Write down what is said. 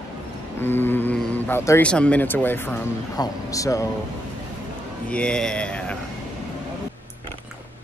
About 30 some minutes away from home. So yeah.